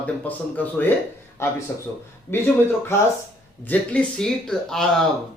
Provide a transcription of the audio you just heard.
માધ્યમ પસંદ કરશો એ આપી શકશો. બીજું મિત્રો, ખાસ જેટલી સીટ આ